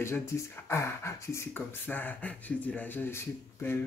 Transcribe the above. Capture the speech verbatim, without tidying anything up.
Les gens disent, ah, je suis comme ça, j'ai de l'argent, je suis belle.